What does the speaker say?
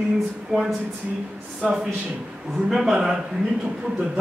Means quantity sufficient. Remember that you need to put the